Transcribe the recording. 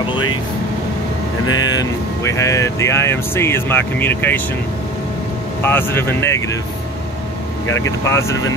I believe. And then we had the IMC as my communication, positive and negative. You got to get the positive and